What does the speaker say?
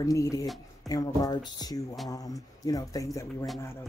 Needed in regards to, you know, things that we ran out of.